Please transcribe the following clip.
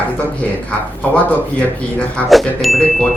ที่ต้นเหตุครับ เพราะว่าตัว PRP นะครับจะเต็มไปด้วย growth